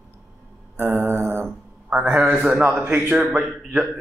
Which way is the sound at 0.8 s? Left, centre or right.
Right.